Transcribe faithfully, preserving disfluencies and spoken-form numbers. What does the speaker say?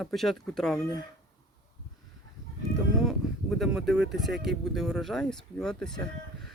На початку травня. Тому будемо дивитися, який буде урожай, і сподіватися.